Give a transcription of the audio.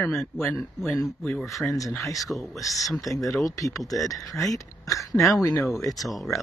When we were friends in high school was something that old people did, right? Now we know it's all relative.